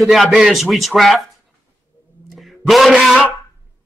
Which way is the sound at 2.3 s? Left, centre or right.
Centre.